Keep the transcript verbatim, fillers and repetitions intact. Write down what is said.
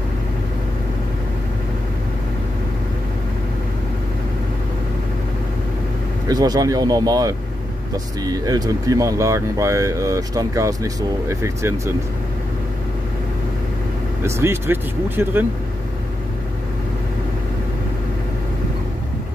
Ist wahrscheinlich auch normal, dass die älteren Klimaanlagen bei Standgas nicht so effizient sind. Es riecht richtig gut hier drin.